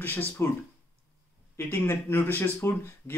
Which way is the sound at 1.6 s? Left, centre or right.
Left.